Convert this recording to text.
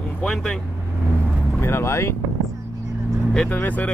Un puente. Míralo ahí. Este debe ser.